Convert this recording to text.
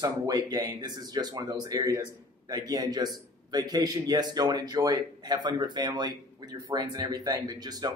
Summer weight gain. This is just one of those areas. Again, just vacation, yes, go and enjoy it. Have fun with your family, with your friends and everything, but just don't